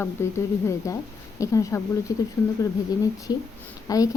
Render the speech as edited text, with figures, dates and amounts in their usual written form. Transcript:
দই তৈরি হয়ে যায়। এখানে সবগুলো চিকেন সুন্দর করে ভেজে নিচ্ছি। আর এখানে।